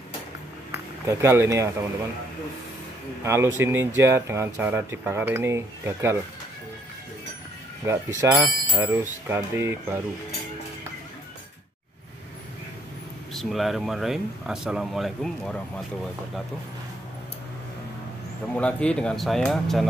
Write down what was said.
Gagal ini ya teman-teman. Ngalusin Ninja dengan cara dibakar ini gagal, nggak bisa, harus ganti baru. Bismillahirrahmanirrahim. Assalamualaikum warahmatullahi wabarakatuh. Ketemu lagi dengan saya, channel.